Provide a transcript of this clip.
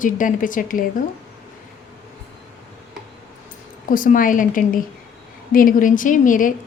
జిడ్డు అనిపించట్లేదు. కుసుమ ఆయిల్ అంటండి. దీని గురించి మీరే.